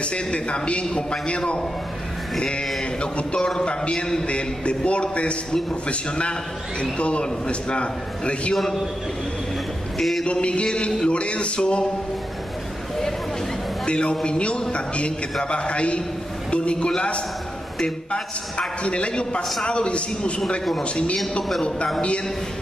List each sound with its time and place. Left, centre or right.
0.0 s a man's voice: left
3.3 s speech: left
4.3 s a man's voice: left
9.9 s a man's voice: centre
10.2 s a man's voice: left
13.8 s a man's voice: left
18.8 s a man's voice: left